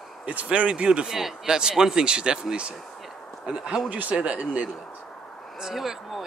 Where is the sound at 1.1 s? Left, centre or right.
Centre.